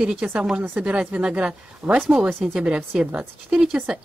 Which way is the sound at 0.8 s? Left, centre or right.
Right.